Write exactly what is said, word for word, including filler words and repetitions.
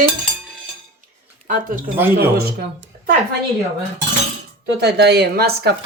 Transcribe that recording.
A to tylko Waniliowy. Łyżkę. Tak, waniliowy. Tutaj daję mascarpone.